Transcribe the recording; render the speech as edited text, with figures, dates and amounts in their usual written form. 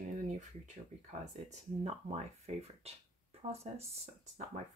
In the near future, because it's not my favorite process. It's not my